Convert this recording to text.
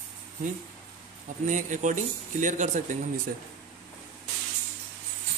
अपने according clear कर सकते हैं हम इसे।